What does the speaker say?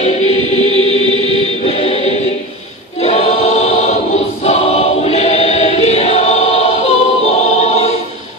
Tegul saulė Lietuvos.